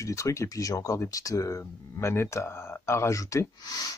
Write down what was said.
des trucs, et puis j'ai encore des petites manettes à rajouter.